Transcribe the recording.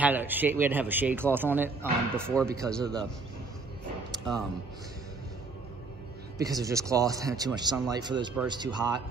Had a shade. We had to have a shade cloth on it before because of just cloth and too much sunlight for those birds, too hot.